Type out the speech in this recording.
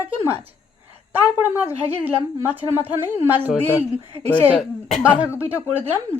কি মাছ, তারপরে মাছ ভাজিয়ে দিলাম, মাছের মাথা নেই, মাছ দিয়েই এসে বাঁধাকপিটা করে দিলাম।